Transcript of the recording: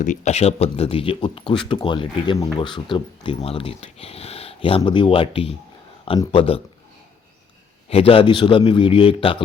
अशा पद्धतीचे उत्कृष्ट क्वालिटीचे मंगळसूत्र तुम्हाला देतो. ह्यामध्ये वाटी आणि पदक. ह्याच्या आधीसुद्धा मी व्हिडिओ एक टाकला.